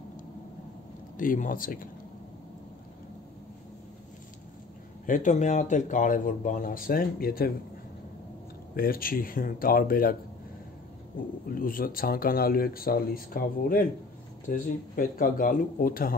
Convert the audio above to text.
Դե իմացեք։ Հետո մի հատ էլ կարևոր բան ասեմ, եթե վերջի տարբերակ ցանկանալու եք սա լիցքավորել, ձեզի պետք է գալու օդը։